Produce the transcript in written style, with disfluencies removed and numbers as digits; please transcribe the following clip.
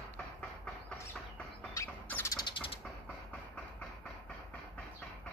(no speech)